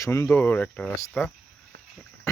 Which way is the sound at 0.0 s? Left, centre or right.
Left.